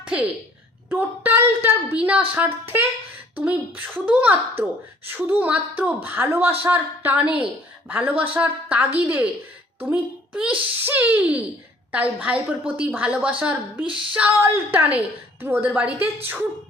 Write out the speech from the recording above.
টোটালটা বিনা স্বার্থে তুমি শুধুমাত্র শুধুমাত্র ভালোবাসার টানে, ভালোবাসার তাগিদে তুমি পিসি, তাই ভাইপোর প্রতি ভালোবাসার বিশাল টানে তুমি ওদের বাড়িতে ছুটতে।